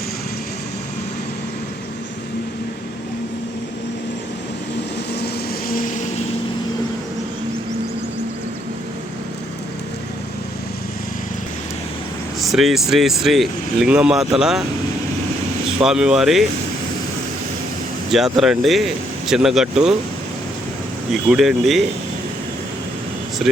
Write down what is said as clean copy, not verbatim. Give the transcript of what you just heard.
శ్రీ శ్రీ శ్రీ లింగమాతల స్వామివారి జాతర అండి. చిన్నగట్టు ఈ గుడి అండి. శ్రీ.